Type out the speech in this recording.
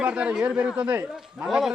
ఏరు పెరుగుతుంది.